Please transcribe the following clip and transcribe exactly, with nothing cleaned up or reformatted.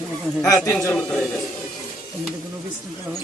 হ্যাঁ, তিনশোর মতো হয়ে গেছে। কোনো বিশৃঙ্খলা।